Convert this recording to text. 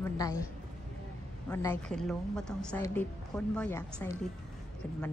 บันได บันไดขึ้นลง บ่ต้องใส่ลิฟต์ คนบ่อยากใส่ลิฟต์ ขึ้นบัน